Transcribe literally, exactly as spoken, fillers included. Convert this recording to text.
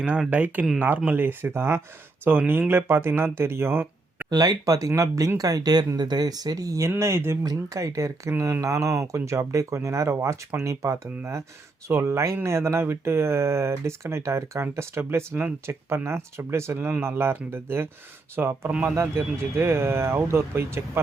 டைக்கின் normal AC தான். So நீங்களே பார்த்தீங்கன்னா தெரியும், லைட் பார்த்தீங்கன்னா பிளிங்க் ஆகிட்டே இருந்தது. சரி, என்ன இது பிளிங்க் ஆகிட்டே இருக்குன்னு நானும் கொஞ்சம் அப்படியே கொஞ்ச நேரம் வாட்ச் பண்ணி பார்த்துருந்தேன். ஸோ லைன் எதனா விட்டு டிஸ்கனெக்ட் ஆகிருக்கான்ட்டு ஸ்டெப்லைசர்லாம் செக் பண்ணேன். ஸ்டெப்லைசர்லாம் நல்லா இருந்தது. ஸோ அப்புறமா தான் தெரிஞ்சுது, அவுட்டோர் போய் செக்.